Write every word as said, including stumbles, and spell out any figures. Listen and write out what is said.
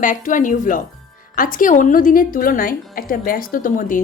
Back to a new vlog. আজকে অন্য দিনের তুলনায় একটা ব্যস্ততম দিন।